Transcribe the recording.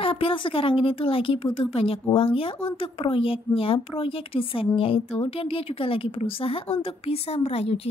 Abel sekarang ini tuh lagi butuh banyak uang ya untuk proyeknya, proyek desainnya itu, dan dia juga lagi berusaha untuk bisa merayu.